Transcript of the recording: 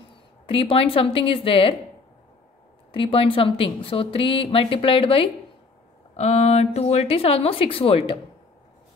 3 point something is there, 3 point something. So 3 multiplied by 2 volt is almost 6 volt.